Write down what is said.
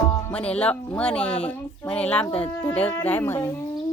มื้อนี้เลาะมื้อนี้ลำแต่เด็กได้มื้อนี้